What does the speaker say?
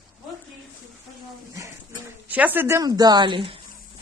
Вот 30, пожалуйста. Зараз ідемо далі.